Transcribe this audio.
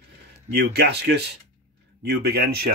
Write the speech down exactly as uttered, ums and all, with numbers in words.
New gasket, new big end shell.